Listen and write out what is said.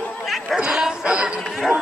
Taylor Frey.